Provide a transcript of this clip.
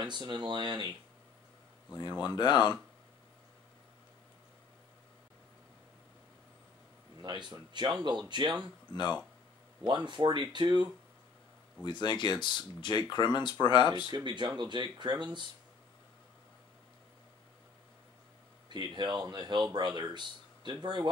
Benson and Lanny. Laying one down. Nice one. Jungle Jim. No. 142. We think it's Jake Crimmins, perhaps? It could be Jungle Jake Crimmins. Pete Hill and the Hill Brothers did very well.